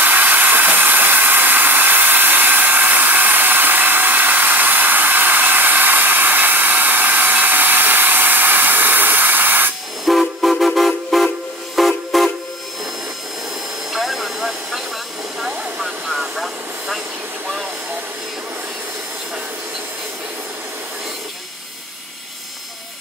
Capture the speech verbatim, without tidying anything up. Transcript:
Okay, in one favor, right there, one nineteen twelve on the Taylor is two hundred sixty feet, three inches.